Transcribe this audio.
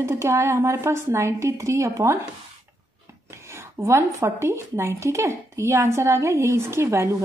तो क्या आया हमारे पास 93/149, ठीक है। तो ये आंसर आ गया, यही इसकी वैल्यू है।